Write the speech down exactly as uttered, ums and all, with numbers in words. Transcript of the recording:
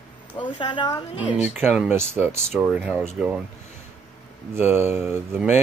What we found out on the news. You kind of missed that story and how it was going. The the main.